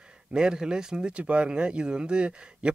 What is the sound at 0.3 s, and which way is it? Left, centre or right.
Speech, centre.